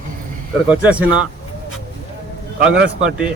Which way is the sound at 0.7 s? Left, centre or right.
Centre.